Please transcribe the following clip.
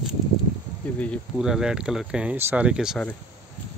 ये देखिए पूरा रेड कलर के हैं ये सारे के सारे।